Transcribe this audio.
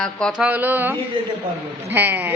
কথা হলো, নিয়ে যেতে পারবো না। হ্যাঁ।